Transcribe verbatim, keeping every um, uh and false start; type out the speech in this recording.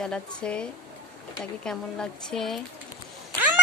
চালাচ্ছে, তাকে কেমন লাগছে?